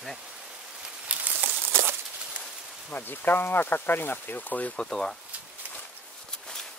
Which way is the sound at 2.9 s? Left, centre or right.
Left.